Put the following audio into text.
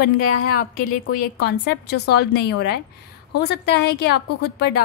बन गया है आपके लिए कोई एक कॉन्सेप्ट जो सॉल्व नहीं हो रहा है। हो सकता है कि आपको खुद पर।